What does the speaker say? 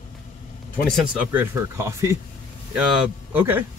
20 cents to upgrade for a coffee? Okay.